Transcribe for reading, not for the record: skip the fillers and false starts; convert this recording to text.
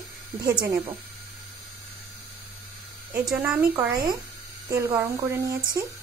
ভেজে নেব। এর জন্য আমি কড়াইয়ে তেল গরম করে নিয়েছি।